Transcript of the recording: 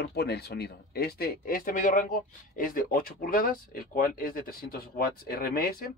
En el sonido. Este medio rango es de 8 pulgadas, el cual es de 300 watts RMS.